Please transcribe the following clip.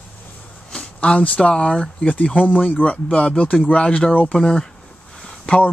OnStar. You got the HomeLink built-in garage door opener, power